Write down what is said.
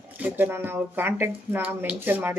ಬೇಕಾದ್ರೆ ನಾನು ಅವ್ರ ಕಾಂಟ್ಯಾಕ್ಟ್ನ ಮೆನ್ಷನ್ ಮಾಡಿ.